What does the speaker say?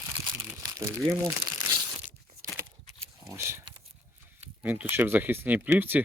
Дістаємо. Ось. Він тут ще в захисній плівці.